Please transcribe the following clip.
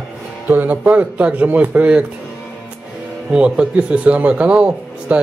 Торина Парк, также мой проект. Вот, подписывайся на мой канал, ставь.